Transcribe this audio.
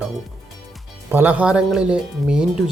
പലഹാരങ്ങളിലെ മീൻ രുചി.